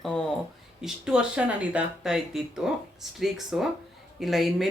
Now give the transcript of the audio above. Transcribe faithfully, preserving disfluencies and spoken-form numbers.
ಇಷ್ಟು ವರ್ಷ ನಾನು ಇದಾಗ್ತಾ ಇದ್ದಿತ್ತು ಸ್ಟ್ರೀಕ್ಸು. ಇಲ್ಲ, ಇನ್ಮೇಲೆ.